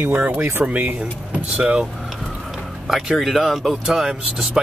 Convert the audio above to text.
Anywhere away from me, and so I carried it on both times despite.